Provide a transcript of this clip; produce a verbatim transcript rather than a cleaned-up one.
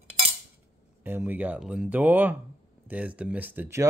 And we got Lindor. There's the Mister Judge.